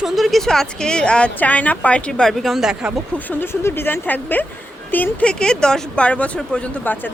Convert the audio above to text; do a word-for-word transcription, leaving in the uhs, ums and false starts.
সুন্দর কিছু আজকে China party Barbie gown দেখাবো। খুব সুন্দর সুন্দর ডিজাইন থাকবে, তিন থেকে দশ বারো বছর পর্যন্ত বাচ্চাদের।